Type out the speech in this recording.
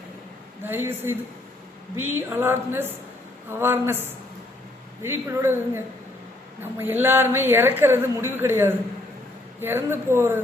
தயவு செய்து B alertness, awareness, விழிப்புணர்வோடு இருங்க. நம்ம எல்லாருமே இறக்கிறது முடிவு கிடையாது. இறந்து போகிறது.